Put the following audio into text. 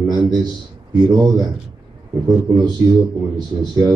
Hernández Quiroga, mejor conocido como el licenciado.